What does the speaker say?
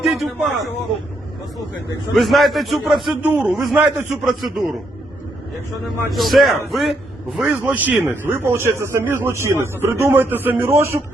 Йдіть у парк. Послухайте, якщо Ви знаєте цю процедуру, ви знаєте цю процедуру. Якщо нема чого. Все, ви злочинець, ви, виходить, самі злочинець. Придумаєте самі розшук.